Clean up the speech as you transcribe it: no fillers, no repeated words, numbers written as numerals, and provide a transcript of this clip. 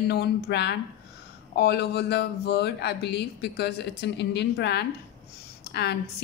Known brand all over the world, I believe, because it's an Indian brand. And see.